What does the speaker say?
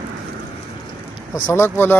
په سړک ولاړ.